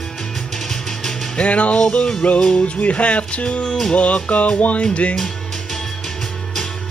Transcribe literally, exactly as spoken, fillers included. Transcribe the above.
And all the roads we have to walk are winding.